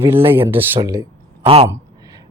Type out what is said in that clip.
என்று சொல்லி. ஆம்.